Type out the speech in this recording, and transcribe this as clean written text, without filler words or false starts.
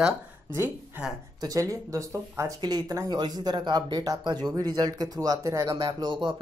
जी हैं। तो चलिए दोस्तों आज के लिए इतना ही, और इसी तरह का अपडेट आपका जो भी रिजल्ट के थ्रू आते रहेगा मैं आप लोगों को।